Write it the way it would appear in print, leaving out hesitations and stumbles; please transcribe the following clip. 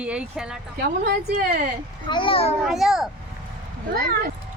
এই খেলাটা কেমন হয়েছে? ভালো ভালো।